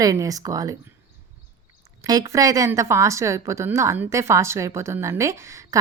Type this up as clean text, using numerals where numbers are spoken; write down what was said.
Strain చేసుకోవాలి. Egg fry అయితే ఎంత ఫాస్ట్గా అయిపోతుందో అంతే ఫాస్ట్గా అయిపోతుందండి.